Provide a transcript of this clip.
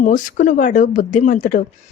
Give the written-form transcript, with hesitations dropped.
మూసుకునివాడు బుద్ధిమంతుడు.